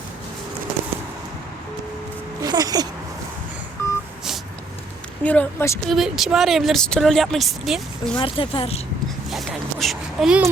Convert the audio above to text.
Yürü. Başka bir kimi arayabiliriz troll yapmak istediğin? Ömer Teper. Ya kanka boş ver. Onun.